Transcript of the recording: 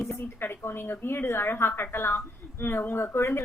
சீட்டு கிடைக்கும், நீங்க வீடு அழகா கட்டலாம், உங்க குழந்தை.